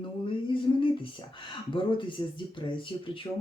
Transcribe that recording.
Минуле і змінитися, боротися з депресією, причому.